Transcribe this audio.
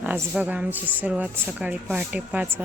आज बघा आमची सुरुवात सकाळी पहाटे 5.